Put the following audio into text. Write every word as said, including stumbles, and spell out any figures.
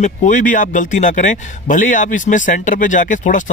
में कोई भी आप गलती ना करें, भले ही आप इसमें सेंटर पे जाके थोड़ा।